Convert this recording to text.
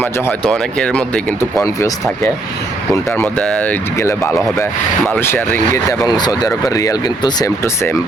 মাঝে হয়তো অনেকের মধ্যে কিন্তু কনফিউজ থাকে কোনটার মধ্যে গেলে ভালো হবে। মালয়েশিয়ার রিঙ্গিত এবং সৌদি আরবের রিয়াল কিন্তু same to same.